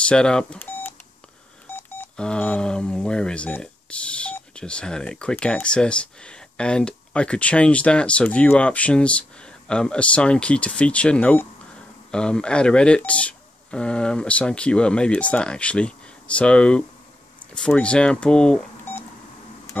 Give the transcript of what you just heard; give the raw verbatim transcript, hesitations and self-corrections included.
Setup. Um, where is it? I just had it. Quick access, and I could change that. So view options, um, assign key to feature. Nope. Um, add or edit. Um, assign key. Well, maybe it's that actually. So, for example,